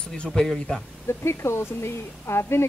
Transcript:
Di superiorità. The pickles and the vinegar.